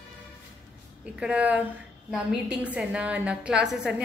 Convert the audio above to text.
ఇక్కడ నా మీటింగ్స్ అయినా నా క్లాసెస్ అన్నీ.